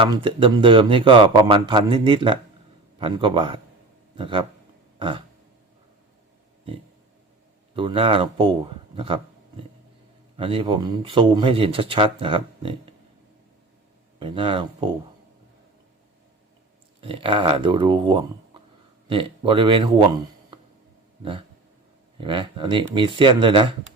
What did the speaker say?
เดิมๆนี่ก็ประมาณพันนิดๆละ1,000 กว่าบาท นะครับ อ่ะ นี่ ดูหน้าหลวงปู่นะครับนี่ อันนี้ผมซูมให้เห็นชัดๆนะครับนี่ ไปหน้าหลวงปู่ นี่ดูห่วง นี่บริเวณห่วง นะ เห็นไหมอันนี้มีเส้นด้วยนะ